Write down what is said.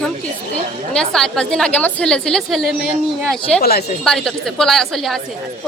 কিস্তি নিয়ে 4-5 দিন আগে আমার ছেলে মেয়ে নিয়ে আসে বাড়িতে উঠেছে, পলায় চলে আসে।